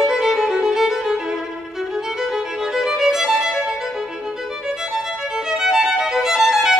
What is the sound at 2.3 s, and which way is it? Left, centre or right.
Violin, centre.